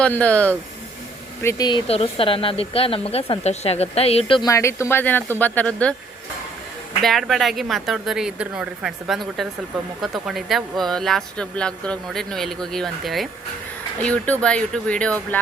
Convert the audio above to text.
ಒಂದು ಪ್ರೀತಿ ತೋರಿಸ್ತಾರ ಅನ್ನೋದಕ್ಕೆ ನಮ್ಗೆ ಸಂತೋಷ ಆಗುತ್ತೆ. ಯೂಟ್ಯೂಬ್ ಮಾಡಿ ತುಂಬ ಜನ ತುಂಬ ಥರದ್ದು ಬ್ಯಾಡ್ ಬ್ಯಾಡಾಗಿ ಮಾತಾಡ್ದವ್ರೆ ಇದ್ರು ನೋಡ್ರಿ ಫ್ರೆಂಡ್ಸ್. ಬಂದ್ಬಿಟ್ಟಾರೆ ಸ್ವಲ್ಪ ಮುಖ ತೊಗೊಂಡಿದ್ದೆ. ಲಾಸ್ಟ್ ಬ್ಲಾಗ್ದೊಳಗೆ ನೋಡಿ ನೀವು ಎಲ್ಲಿಗೆ ಹೋಗಿವಿ ಅಂತೇಳಿ. YouTube video blog.